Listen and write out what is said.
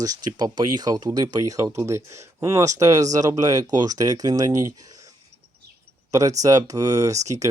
Типа поїхав туди, поїхав туди. Вона ж те заробляє кошти, як він на ній прицеп, скільки.